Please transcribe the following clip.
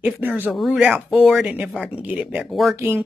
If there's a route out for it and if I can get it back working.